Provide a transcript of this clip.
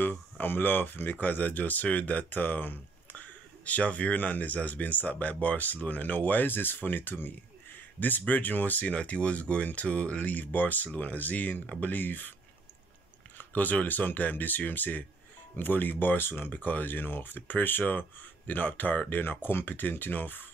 I'm laughing because I just heard that Xavi Hernandez has been sacked by Barcelona. Now, why is this funny to me? This brethren was saying that he was going to leave Barcelona. Zine, I believe it was early sometime this year, him say, I'm going to leave Barcelona because, you know, of the pressure, they're not competent enough.